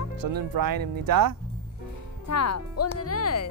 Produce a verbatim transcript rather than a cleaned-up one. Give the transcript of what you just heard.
저는 브라이언입니다. 자, 오늘은.